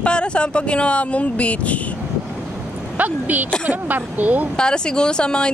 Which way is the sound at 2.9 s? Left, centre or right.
Right.